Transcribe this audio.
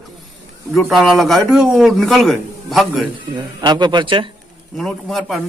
जो ताला लगाए थे वो निकल गए, भाग गए। आपका परिचय? मनोज कुमार पांडे।